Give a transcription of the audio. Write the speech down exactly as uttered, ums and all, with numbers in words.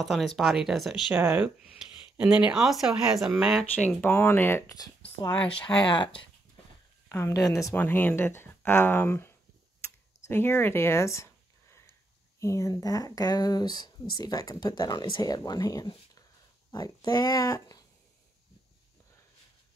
On his body doesn't show. And then it also has a matching bonnet slash hat. I'm doing this one-handed. Um, so here it is. And that goes, let me see if I can put that on his head one hand. Like that.